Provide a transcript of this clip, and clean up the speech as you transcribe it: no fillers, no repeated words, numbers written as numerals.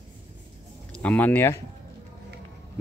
Aman ya.